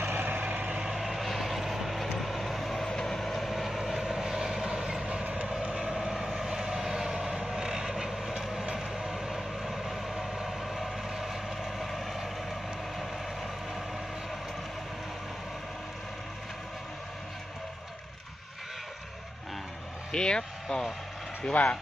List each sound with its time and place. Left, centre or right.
0.0 s vehicle: right
0.3 s vehicle: right
0.9 s vehicle: centre
3.3 s vehicle: centre; by 5.5 s right
5.8 s vehicle: centre
20.1 s speech: left
21.5 s speech: left